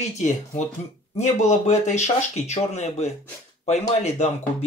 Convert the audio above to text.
Видите, вот не было бы этой шашки, черные бы поймали дамку.